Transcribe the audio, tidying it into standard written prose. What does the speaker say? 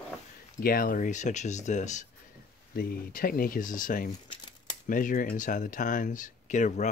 gallery such as this, the technique is the same. Measure inside the tines, get a rough